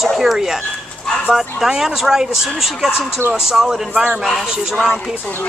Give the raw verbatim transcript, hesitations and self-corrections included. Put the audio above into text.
Secure yet. But Diana's right, as soon as she gets into a solid environment and she's around people who